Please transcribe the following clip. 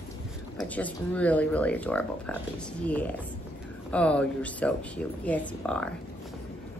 But just really, really adorable puppies. Yes. Oh, you're so cute. Yes, you are.